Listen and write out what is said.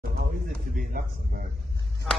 How is it to be in Luxembourg?